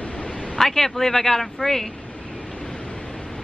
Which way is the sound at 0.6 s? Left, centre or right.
Centre.